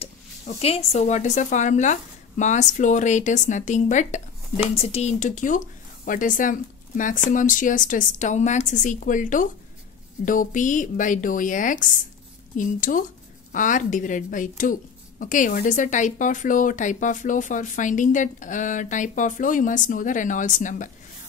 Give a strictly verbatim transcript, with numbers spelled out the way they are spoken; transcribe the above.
Okay, so what is the formula? Mass flow rate is nothing but density into Q. What is the maximum shear stress? Tau max is equal to dou P by dou X into R divided by two. Okay, what is the type of flow? Type of flow, for finding that uh, type of flow, you must know the Reynolds number.